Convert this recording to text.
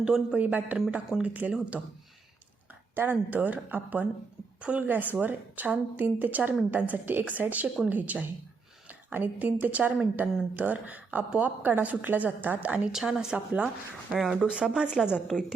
2 पळी बॅटर मी टाकून घेतलेलं होतं. त्यानंतर आपण फुल गॅसवर छान 3 ते 4 मिनिटांसाठी एक साईड शेकून घ्यायची आहे आणि 3 ते 4 मिनिटांनंतर आपोआप कडा सुटल्या जातात आणि छान असा आपला डोसा भाजला जातो. इथे.